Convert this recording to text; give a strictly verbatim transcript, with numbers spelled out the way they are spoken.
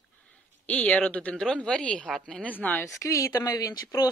І є рододендрон варігатний. Не знаю, з квітами він чи просто.